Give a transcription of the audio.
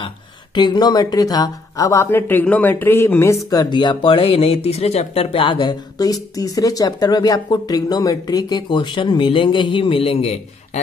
Trigonometry था, अब आपने ट्रिग्नोमेट्री ही मिस कर दिया, पढ़े ही नहीं, तीसरे चैप्टर पे आ गए, तो इस तीसरे चैप्टर में भी आपको ट्रिग्नोमेट्री के क्वेश्चन मिलेंगे ही मिलेंगे।